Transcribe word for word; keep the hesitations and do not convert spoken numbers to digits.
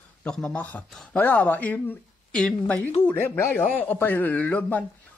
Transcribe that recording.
Nochmal machen. Naja, aber im, immerhin gut, ne? Ja, ja, ob bei Löhmann.